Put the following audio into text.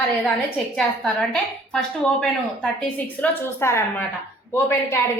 లేదా అనేది చెక్ చేస్తారు. అంటే ఫస్ట్ ఓపెన్ 36లో చూస్తారనమాట. Open category.